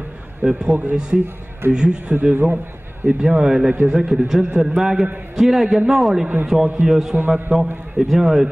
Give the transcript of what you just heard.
Progresser juste devant eh bien, la casaque et le Gentlemag qui est là également. Les concurrents qui sont maintenant eh bien,